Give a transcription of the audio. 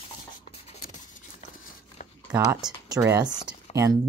Got dressed, and